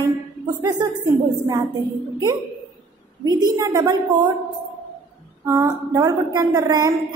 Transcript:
वो special symbols में आते हैं। Okay, within a double quote, double quote के अंदर रैम।